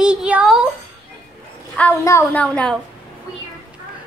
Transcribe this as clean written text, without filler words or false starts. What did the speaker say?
Video. Oh, no, no, no.